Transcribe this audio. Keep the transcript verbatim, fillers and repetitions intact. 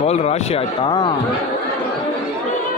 Ball ರಾಶಿ ಆಯ್ತಾ?